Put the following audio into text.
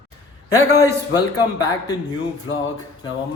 Hey guys, welcome back to new vlog. ನಮ್ಮಮ್ಮ.